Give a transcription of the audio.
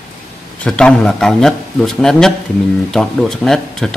Strong là cao nhất, độ sắc nét nhất thì mình chọn độ sắc nét.